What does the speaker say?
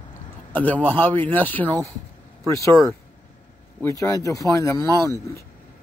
At the Mojave National Preserve. We're trying to find a mountain.